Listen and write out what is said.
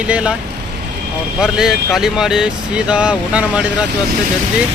ಇಲ್ಲೇ ಇಲ್ಲ. ಅವ್ರು ಬರಲಿ, ಖಾಲಿ ಮಾಡಿ ಸೀದಾ ಊಟನ ಮಾಡಿದ್ರೆ ಆತು ಇವತ್ತು ಜಲ್ದಿ.